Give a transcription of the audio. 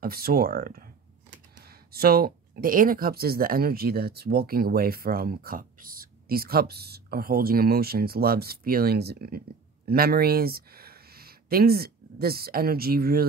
of Sword. So the Eight of Cups is the energy that's walking away from cups. These cups are holding emotions, loves, feelings, memories, things this energy really